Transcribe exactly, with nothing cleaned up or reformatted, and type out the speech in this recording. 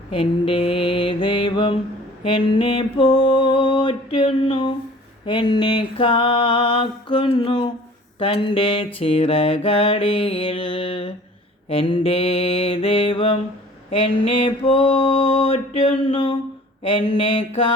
എന്റെ ദൈവം എന്നെ പോറ്റുന്നു, എന്നെ കാക്കുന്നു തന്റെ ചിറകടിയിൽ. എന്റെ ദൈവം എന്നെ പോറ്റുന്നു, എന്നെ.